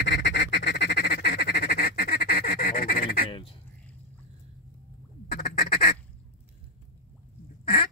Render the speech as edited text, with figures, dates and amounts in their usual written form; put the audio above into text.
All greenheads.